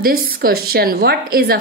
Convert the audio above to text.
This question, what is a